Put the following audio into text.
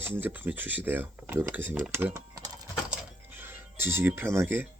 신제품이 출시돼요. 이렇게 생겼고요. 드시기 편하게.